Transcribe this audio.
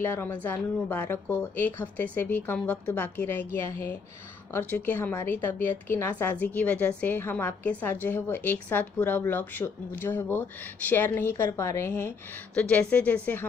रमज़ानुल मुबारक को एक हफ़्ते से भी कम वक्त बाकी रह गया है और चूँकि हमारी तबीयत की नासाजी की वजह से हम आपके साथ जो है वो एक साथ पूरा व्लॉग जो है वो शेयर नहीं कर पा रहे हैं, तो जैसे जैसे हम।